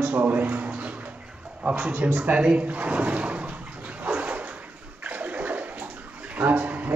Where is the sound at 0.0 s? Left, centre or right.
Right.